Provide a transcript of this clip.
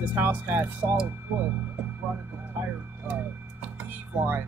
This house had solid wood running the entire eave line.